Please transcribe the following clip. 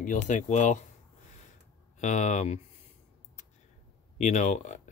You'll think, well, you know,